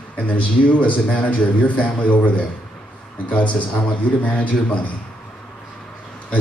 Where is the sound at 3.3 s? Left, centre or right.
Left.